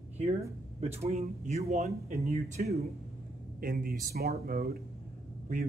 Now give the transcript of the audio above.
Here, between U1 and U2 in the smart mode, we